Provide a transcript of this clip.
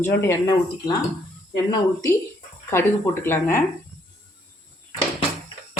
கொஞ்சோண்டு எண்ணெய் ஊற்றிக்கலாம். எண்ணெய் ஊற்றி கடுகு போட்டுக்கலாங்க.